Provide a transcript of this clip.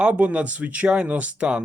Або надзвичайного стану.